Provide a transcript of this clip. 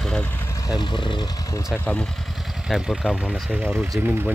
थोड़ा टाइम पर कौन सा काम टाइम पर काम होना चाहिए। और ज़मीन।